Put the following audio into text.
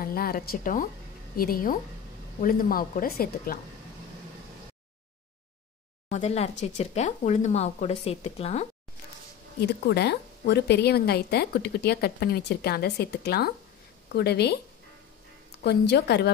நல்லா அரைச்சிட்டோம். இதையும் உளுந்து மாவு கூட சேர்த்துக்கலாம். முதல்ல அரைச்சி வச்சுருக்க உளுந்து மாவு கூட சேர்த்துக்கலாம். இது கூட ஒரு பெரிய வெங்காயத்தை குட்டி குட்டியாக கட் பண்ணி வச்சுருக்கேன், அதை சேர்த்துக்கலாம். கூடவே கொஞ்சம் கருவேப்பிலை.